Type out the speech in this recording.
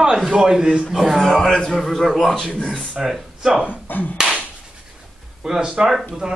Enjoy this now. Hopefully our audience members aren't watching this. All right, so we're going to start with our.